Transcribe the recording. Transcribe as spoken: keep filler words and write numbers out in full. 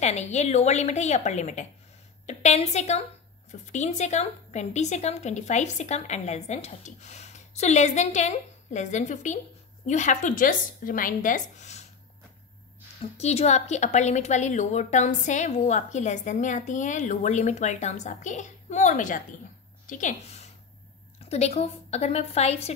Ten है, ये lower limit है, ये अपर लिमिट है, तो टेन से कम, फिफ्टीन से कम, ट्वेंटी से कम, ट्वेंटी फाइव से कम and less than thirty. So less than ten, less than fifteen, you have to just remind this कि जो आपकी अपर लिमिट वाली लोअर टर्म्स हैं वो आपकी लेस देन में आती हैं, लोअर लिमिट वाली टर्म्स आपके मोर में जाती हैं, ठीक है। तो देखो अगर मैं फाइव से